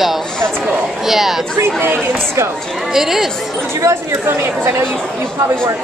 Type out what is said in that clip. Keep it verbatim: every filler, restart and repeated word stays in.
That's cool. Yeah. It's pretty big in scope. It is. Did you realize when you were filming it, because I know you, you probably weren't